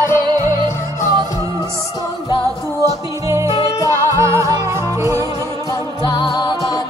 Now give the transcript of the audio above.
Ho visto la tua pineta che cantava.